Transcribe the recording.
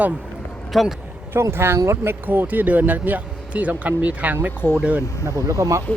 ช่องทางรถแมคโครที่เดินนะเนี่ยที่สำคัญมีทางแมคโครเดินนะผมแล้วก็มาอุ